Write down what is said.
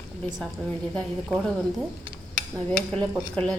அப்படி சாப்பிட வேண்டியதாக. இது கூட வந்து நான் வேர்க்கடலை பொட்டுக்கடலை.